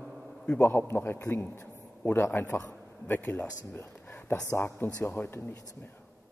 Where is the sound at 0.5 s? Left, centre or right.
Left.